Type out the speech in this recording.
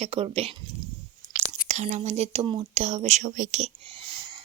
করবে, কারণ আমাদের তো মরতে হবে সবাইকে।